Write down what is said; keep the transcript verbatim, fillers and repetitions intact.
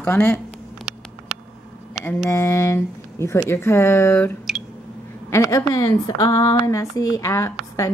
On it, and then you put your code, and it opens all my messy apps that